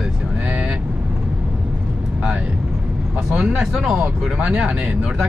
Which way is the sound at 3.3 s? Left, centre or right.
Centre.